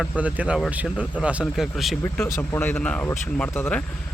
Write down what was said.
ಪದ್ಧತಿಯಲ್ಲಿ ಅಳವಡಿಸ್ಕೊಂಡು ರಾಸಾಯನಿಕ ಕೃಷಿ ಬಿಟ್ಟು ಸಂಪೂರ್ಣ ಇದನ್ನು ಅಳವಡಿಸ್ಕೊಂಡು ಮಾಡ್ತಾಯಿದ್ದಾರೆ.